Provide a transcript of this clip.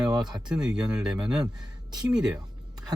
같은 의견을 내면은 팀이 돼요.